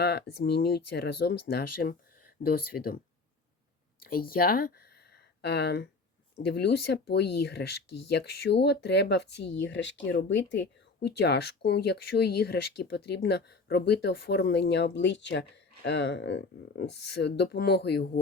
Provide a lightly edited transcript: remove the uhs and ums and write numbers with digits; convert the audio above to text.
Змінюється разом з нашим досвідом. Я дивлюся по іграшки. Якщо треба в цій іграшки робити утяжку, якщо іграшки потрібно робити оформлення обличчя з допомогою.